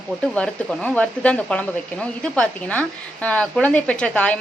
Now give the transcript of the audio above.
போட்டு வறுத்துக்கணும். வறுத்து தான் இந்த குழம்பு வைக்கணும். இது பார்த்தீங்கன்னா குழந்தை பெற்ற தாய்.